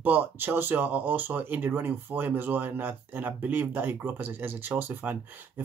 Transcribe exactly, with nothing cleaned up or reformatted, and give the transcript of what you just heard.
But Chelsea are also in the running for him as well, and I, and I believe that he grew up as a, as a Chelsea fan. If